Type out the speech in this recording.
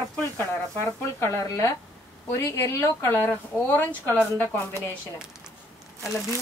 Purple കളറില് ഒരു yellow colour, orange കളറിന്റെ കോമ്പിനേഷന് നല്ല.